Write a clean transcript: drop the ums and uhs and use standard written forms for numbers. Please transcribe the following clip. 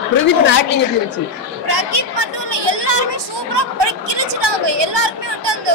Pradeep acting எப்படி இருந்துச்சு? பிரதீப் மட்டும் இல்ல, எல்லாருமே சூப்பரா கிழிச்சிட்டாங்க. எல்லாருக்குமே வந்துட்டு அந்த.